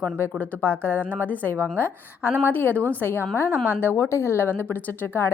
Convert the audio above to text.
கொண்டு போய் கொடுத்து பார்க்குறது அந்த மாதிரி செய்வாங்க. அந்த மாதிரி எதுவும் செய்யாமல் நம்ம அந்த ஓட்டைகளில் வந்து பிடிச்சிட்ருக்க.